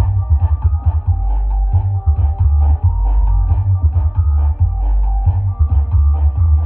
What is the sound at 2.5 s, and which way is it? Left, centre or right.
Music, centre.